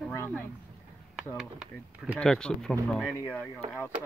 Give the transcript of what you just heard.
Around them, so it protects it from any outside.